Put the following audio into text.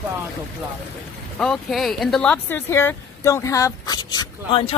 Pounds of lobster. Okay, and the lobsters here don't have on top.